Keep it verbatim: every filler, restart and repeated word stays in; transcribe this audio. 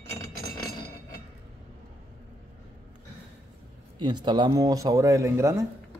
Instalamos ahora el engrane.